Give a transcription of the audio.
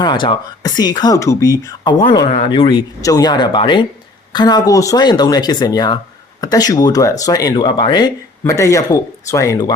တာကြောင့်အဆီအခေါက်ထူပြီးအဝလွန်လာတာမျိုးတွေကြုံရတတ်ပါတယ်။ခန္ဓာကိုယ်စွမ်းအင်သုံးတဲ့ဖြစ်စဉ်များအသက်ရှူဖို့အတွက်စွမ်းအင်လိုအပ်ပါတယ်။မတ်တတ်ရပ်ဖို့စွမ်းအင်လိုပါ။